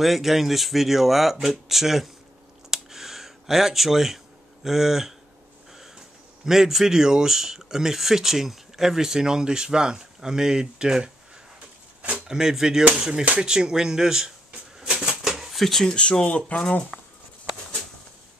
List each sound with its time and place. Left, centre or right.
0.0 s speech: centre
2.7 s a sound: centre
4.6 s speech: centre
12.3 s speech: centre
14.5 s a sound: right
15.5 s speech: centre
15.9 s speech: centre